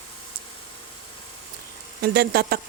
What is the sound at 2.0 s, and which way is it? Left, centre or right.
Speech, right.